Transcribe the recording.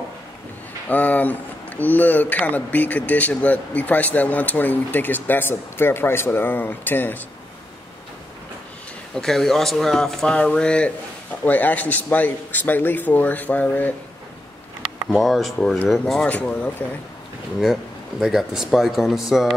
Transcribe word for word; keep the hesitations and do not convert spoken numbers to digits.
Um, little kind of beat condition, but we priced it at one twenty. We think it's that's a fair price for the um, tens. Okay, we also have Fire Red. Wait, actually, Spike Spike Lee fours, Fire Red. Mars fours, yeah. Mars fours, okay. Yeah, they got the spike on the side.